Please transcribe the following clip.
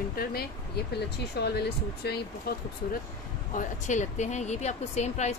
Winter में ये पलच्छी shawl वाले सूट जो हैं ये बहुत खूबसूरत और अच्छे लगते हैं। ये भी आपको सेम प्राइस।